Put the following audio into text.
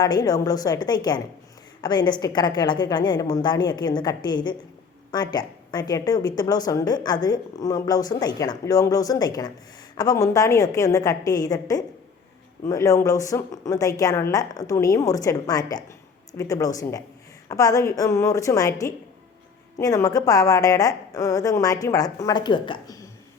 Long ബ്ലൗസുമായിട്ട് തയ്ക്കാൻ. അപ്പോൾ ഇതിന്റെ സ്റ്റിക്കറൊക്കെ ഇളക്കി കളഞ്ഞ് അതിന്റെ മുന്താണിയൊക്കെ ഒന്ന് കട്ട് ചെയ്ത് മാറ്റാം. മാറ്റിയിട്ട് വിത്ത് ബ്ലൗസ് ഉണ്ട്, അത് ബ്ലൗസും തയ്ക്കണം, ലോങ് ബ്ലൗസും തയ്ക്കണം. അപ്പോൾ മുന്താണിയൊക്കെ ഒന്ന് കട്ട് ചെയ്തിട്ട് ലോങ് ബ്ലൗസും തയ്ക്കാനുള്ള തുണിയും മാറ്റാം വിത്ത് ബ്ലൗസിന്റെ. അപ്പോൾ അത് മുറിച്ച് മാറ്റി ഇനി നമുക്ക് പാവാടയുടെ ഇത് മാറ്റി മടക്കി വെക്കാം.